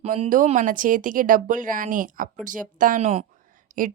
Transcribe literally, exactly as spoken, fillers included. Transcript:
ముందు మన చేతికి డబ్బులు రానీ, అప్పుడు చెప్తాను.